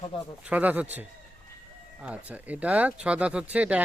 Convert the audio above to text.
ছ দাঁত হচ্ছে। আচ্ছা, এটা ছ দাঁত হচ্ছে, এটা।